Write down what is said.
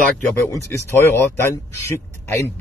Sagt, ja, bei uns ist teurer, dann schickt ein